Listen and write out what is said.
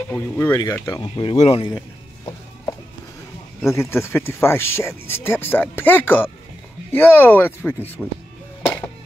We already got that one. We don't need it. Look at this 55 Chevy stepside pickup. Yo, that's freaking sweet.